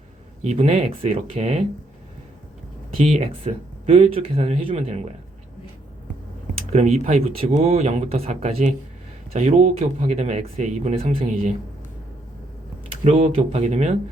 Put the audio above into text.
2분의 x 이렇게 dx를 쭉 계산을 해주면 되는 거야. 그럼 2파이 붙이고 0부터 4까지 자, 이렇게 곱하게 되면 x의 2분의 3승이지. 이렇게 곱하게 되면.